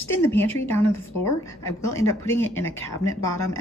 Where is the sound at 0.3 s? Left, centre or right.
Centre.